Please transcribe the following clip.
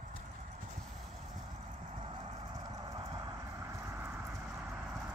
(no speech)